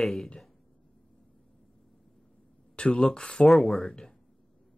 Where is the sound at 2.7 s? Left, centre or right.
Left.